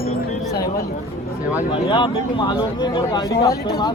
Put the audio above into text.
Sahiwal.